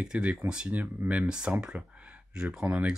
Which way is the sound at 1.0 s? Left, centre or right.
Right.